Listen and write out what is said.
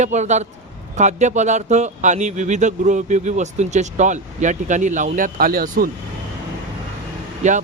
खाद्यपदार्थ आणि विविध गृहोपयोगी वस्तूंचे स्टॉल या ठिकाणी लावण्यात आले असून या.